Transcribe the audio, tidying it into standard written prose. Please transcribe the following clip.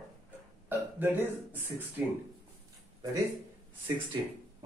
That is 16. That is 16.